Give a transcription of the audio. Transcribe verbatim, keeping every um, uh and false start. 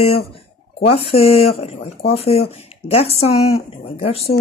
Coiffeur اللي هو الكوافير، garçon اللي هو الجرسون.